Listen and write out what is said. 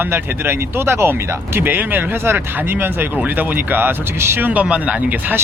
다음날 데드라인이 또 다가옵니다. 특히 매일매일 회사를 다니면서 이걸 올리다 보니까 솔직히 쉬운 것만은 아닌 게 사실.